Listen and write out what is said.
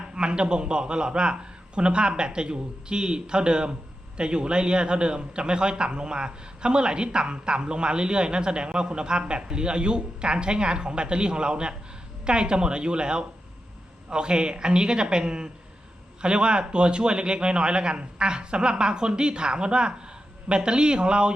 มันจะบ่งบอกตลอดว่าคุณภาพแบตจะอยู่ที่เท่าเดิม จะอยู่ไล่เลี่ยเท่าเดิม จะไม่ค่อยต่ำลงมา ถ้าเมื่อไหร่ที่ต่ำต่ำลงมาเรื่อยๆ นั่นแสดงว่าคุณภาพแบตหรืออายุการใช้งานของแบตเตอรี่ของเราเนี่ยใกล้จะหมดอายุแล้ว โอเค อันนี้ก็จะเป็นเขาเรียกว่าตัวช่วยเล็กๆ น้อยๆ แล้วกัน อ่ะสำหรับบางคนที่ถามกันว่า แบตเตอรี่ของเรา